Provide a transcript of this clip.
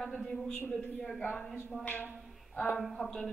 Kannte die Hochschule Trier gar nicht vorher, habe dann